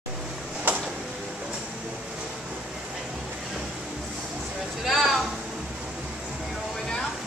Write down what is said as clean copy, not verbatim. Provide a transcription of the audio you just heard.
Stretch it out. You all the way down?